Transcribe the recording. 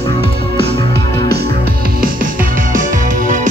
(no speech)